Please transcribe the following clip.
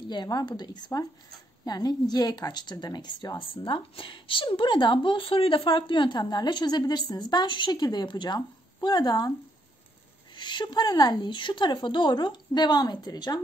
Y var, burada x var. Yani y kaçtır demek istiyor aslında. Şimdi burada bu soruyu da farklı yöntemlerle çözebilirsiniz. Ben şu şekilde yapacağım. Buradan şu paralelliği şu tarafa doğru devam ettireceğim.